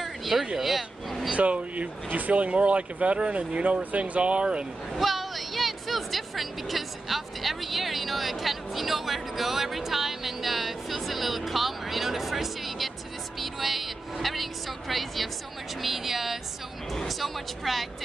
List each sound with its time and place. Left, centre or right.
0.0 s a sound: centre
0.6 s speech: centre
1.3 s speech: right
2.0 s speech: right
4.9 s music: centre
15.8 s a sound: centre
17.2 s speech: centre